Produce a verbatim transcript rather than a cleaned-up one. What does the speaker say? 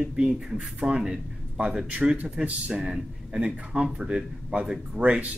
Being confronted by the truth of his sin and then comforted by the grace.